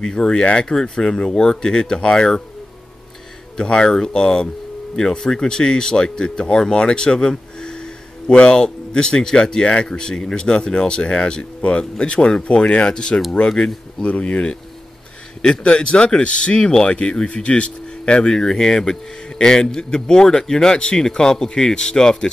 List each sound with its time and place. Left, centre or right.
0.0 s speech: centre
3.5 s speech: left
14.0 s speech: left
15.6 s speech: left